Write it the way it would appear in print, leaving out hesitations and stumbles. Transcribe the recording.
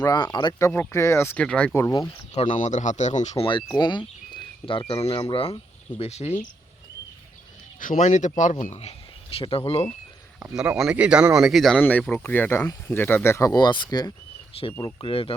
আমরা আরেকটা প্রক্রিয়ায় আজকে ট্রাই করব, কারণ আমাদের হাতে এখন সময় কম, যার কারণে আমরা বেশি সময় নিতে পারবো না। সেটা হলো, আপনারা অনেকেই জানেন, অনেকেই জানেন না এই প্রক্রিয়াটা যেটা দেখাবো আজকে, সেই প্রক্রিয়াটা।